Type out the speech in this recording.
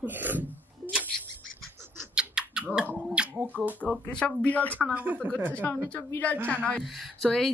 ওকে ওকে ওকে, সব বিড়াল ছানার মতো করছে সামনে, সব বিড়াল ছানা। সো এই।